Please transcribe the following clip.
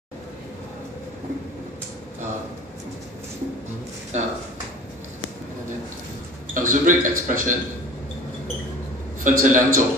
Algebraic expression 分成两种。